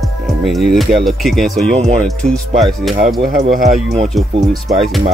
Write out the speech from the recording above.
I mean, you just got a little kick in, so you don't want it too spicy. However how you want your food spicy.